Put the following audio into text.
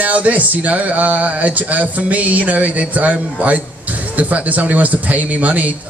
Now this, you know, for me, you know, the fact that somebody wants to pay me money.